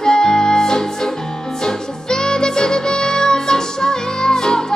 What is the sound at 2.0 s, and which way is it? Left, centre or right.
Music, left.